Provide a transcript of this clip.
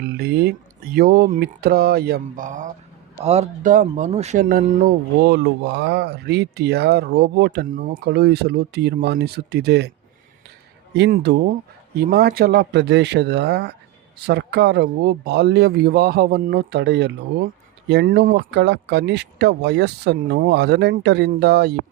ವ್ಯೋಮಿತ್ರ ಎಂಬ ಅರ್ಧ ಮನುಷ್ಯನನ್ನು ಹೋಲುವ ರೀತಿಯ ರೋಬೋಟನ್ನು ಕಳುಹಿಸಲು ತೀರ್ಮಾನಿಸುತ್ತಿದೆ. ಇಂದು ಹಿಮಾಚಲ ಪ್ರದೇಶದ ಸರ್ಕಾರವು ಬಾಲ್ಯ ವಿವಾಹವನ್ನು ತಡೆಯಲು ಹೆಣ್ಣು ಮಕ್ಕಳ ಕನಿಷ್ಠ ವಯಸ್ಸನ್ನು 18ರಿಂದ.